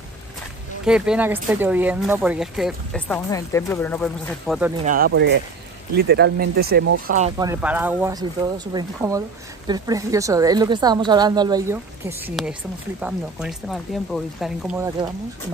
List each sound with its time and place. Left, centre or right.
0.8 s speech: centre
4.8 s a woman's voice: right; by 15.0 s centre